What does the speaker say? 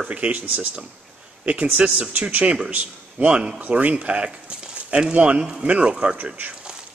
Purification system. It consists of two chambers, one chlorine pack and one mineral cartridge.